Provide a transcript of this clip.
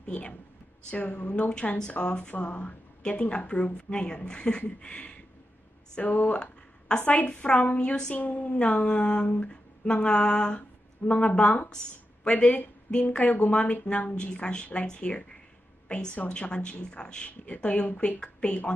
p.m. So, no chance of getting approved ngayon. So, aside from using ng mga banks, pwede din kayo gumamit ng GCash like here. Peso tsaka GCash. Ito yung quick pay.